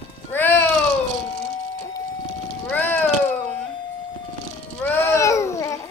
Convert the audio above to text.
Room. Room. Room.